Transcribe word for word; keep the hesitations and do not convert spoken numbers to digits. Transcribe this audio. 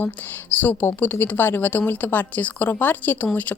Супу буду відварювати в мультиварці скороварці, тому що